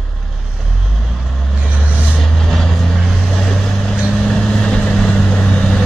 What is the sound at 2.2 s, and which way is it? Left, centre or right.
Vehicle, centre.